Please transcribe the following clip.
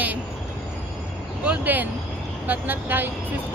Golden, but not like.